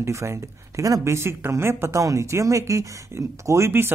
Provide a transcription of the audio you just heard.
Defined, ठीक है ना। बेसिक टर्म में पता होनी चाहिए हमें कि कोई भी।